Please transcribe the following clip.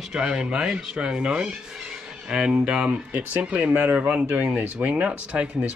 Australian made, Australian owned. And it's simply a matter of undoing these wing nuts, taking this